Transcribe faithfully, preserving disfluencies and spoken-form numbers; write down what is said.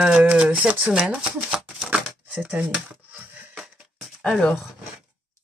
Euh, cette semaine, cette année. Alors,